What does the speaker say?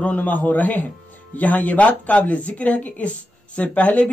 रोनुमा हो रहे हैं। यहाँ ये बात काबिल जिक्र है कि इससे पहले भी।